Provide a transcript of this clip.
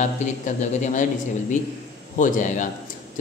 आप क्लिक कर दोगे तो हमारा डिसेबल भी हो जाएगा।